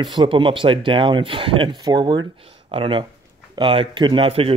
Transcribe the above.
Flip them upside down and forward. I don't know. I could not figure